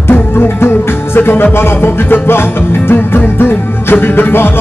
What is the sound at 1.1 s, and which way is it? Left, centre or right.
Music, left.